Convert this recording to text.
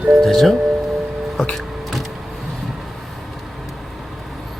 되죠? Okay.